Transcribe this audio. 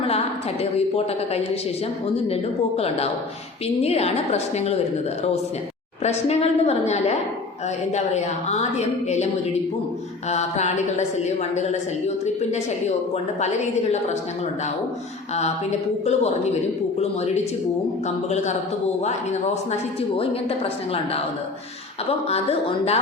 നമ്മൾ ആ ചട്ടി റീപോട്ടൊക്കെ കഴിഞ്ഞതിന് ശേഷം ഒന്നും രണ്ടും പൂക്കളുണ്ടാവും. പിന്നീടാണ് പ്രശ്നങ്ങൾ വരുന്നത് റോസിന്. പ്രശ്നങ്ങൾ എന്ന് പറഞ്ഞാൽ എന്താ പറയുക, ആദ്യം ഇല മുരടിപ്പും പ്രാണികളുടെ ശല്യവും വണ്ടുകളുടെ ശല്യവും ത്രിപ്പിന്റെ ശല്യവും ഒക്കെ കൊണ്ട് പല രീതിയിലുള്ള പ്രശ്നങ്ങളുണ്ടാവും. പിന്നെ പൂക്കൾ കുറഞ്ഞു വരും, പൂക്കൾ മുരടിച്ച് പോവും, കമ്പുകൾ കറുത്തു പോവുക, ഇങ്ങനെ റോസ് നശിച്ചു പോവുക, ഇങ്ങനത്തെ പ്രശ്നങ്ങളുണ്ടാവുന്നത്. അപ്പം അത്.